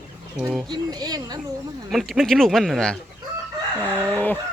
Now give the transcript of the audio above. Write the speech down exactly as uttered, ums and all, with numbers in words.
โอ้ กินเองนะรู้มัน มันมันกินลูกมันน่ะนะโอ้